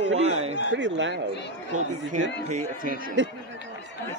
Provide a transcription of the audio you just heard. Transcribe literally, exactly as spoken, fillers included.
Why? Pretty loud. Colby can't pay attention.